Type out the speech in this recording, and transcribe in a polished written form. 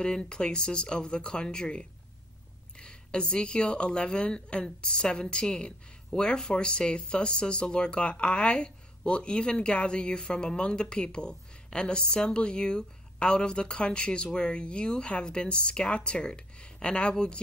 Places of the country. Ezekiel 11:17. Wherefore say, Thus says the Lord God, I will even gather you from among the people, and assemble you out of the countries where you have been scattered, and I will